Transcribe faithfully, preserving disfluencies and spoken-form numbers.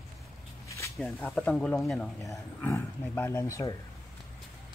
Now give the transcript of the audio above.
Yan, apat ang gulong niya, no? Yan. May balancer.